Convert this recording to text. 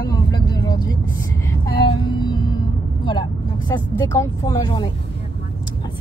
Mon vlog d'aujourd'hui. Voilà, donc ça se décante pour ma journée.